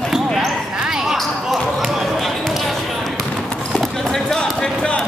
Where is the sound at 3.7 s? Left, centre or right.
Centre.